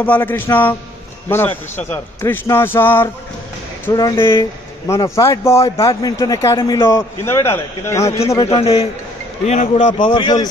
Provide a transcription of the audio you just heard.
బాలకృష్ణ, మన కృష్ణ సార్ చూడండి, మన fat bye badminton అకాడమీలో కింద పెట్టాలి, కింద పెట్టండి. ఈయన కూడా పవర్ఫుల్.